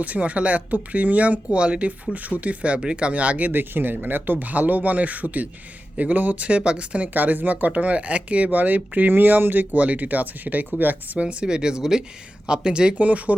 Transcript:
বলছি মাশাআল্লাহ, এত premium quality full সুতি ফ্যাব্রিক আমি আগে দেখি নাই, মানে এত ভালো মানের সুতি। এগুলো হচ্ছে পাকিস্তানি কারিজমা কটনের একেবারেই প্রিমিয়াম যে কোয়ালিটিটা আছে সেটাই খুবই এক্সপেন্সিভ। এই ড্রেসগুলি আপনি যে কোনো।